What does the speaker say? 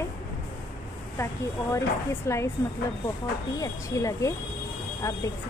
ताकि और इसकी स्लाइस मतलब बहुत ही अच्छी लगे। आप देख सकते।